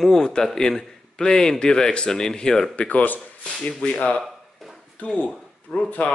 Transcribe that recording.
Move that in plane direction in here, because if we are too brutal.